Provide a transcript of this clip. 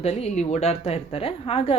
ಇಲ್ಲಿ ಓಡಾಡ್ತಾ ಇರ್ತಾರೆ. ಆಗ.